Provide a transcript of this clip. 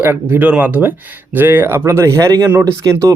এক ভিডিওর মাধ্যমে যে আপনাদের হিয়ারিংয়ের নোটিশ কিন্তু।